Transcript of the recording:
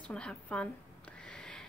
Just want to have fun.